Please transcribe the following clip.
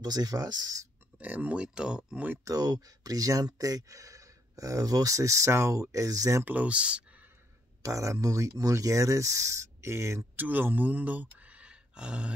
Você faz é muito, muito brilhante. Vocês são exemplos para mulheres em todo o mundo.